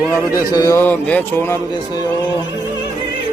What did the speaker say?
좋은 하루 되세요. 네, 좋은 하루 되세요.